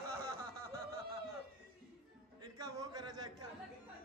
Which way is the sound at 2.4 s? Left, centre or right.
Centre.